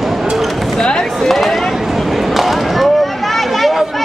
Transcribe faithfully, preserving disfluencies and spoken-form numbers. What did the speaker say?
Sexy.